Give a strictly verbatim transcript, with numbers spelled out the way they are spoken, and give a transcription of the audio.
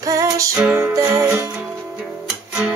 Special day.